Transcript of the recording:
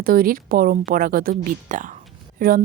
তৈরির পরম্পরাগত বিদ্যা।